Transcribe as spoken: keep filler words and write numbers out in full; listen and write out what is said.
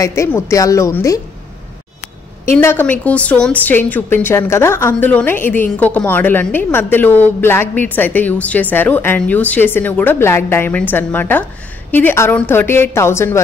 అయితే ముత్యాల్లో ఉంది. ఇందాక మీకు స్టోన్స్ చైన్ చూపించాను కదా, అందులోనే ఇది ఇంకొక మోడల్ అండి. మధ్యలో బ్లాక్ బీడ్స్ అయితే యూస్ చేశారు అండ్ యూస్ చేసినవి కూడా బ్లాక్ డైమండ్స్ అన్నమాట. ఇది around thirty eight thousand.